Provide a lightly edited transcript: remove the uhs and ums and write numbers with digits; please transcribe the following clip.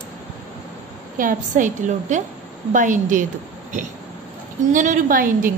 Cap സൈറ്റിലോട്ട് bind ചെയ്തു. ഇങ്ങനൊരു binding.